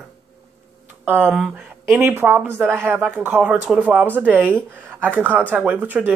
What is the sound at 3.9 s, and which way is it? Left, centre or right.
Speech, right.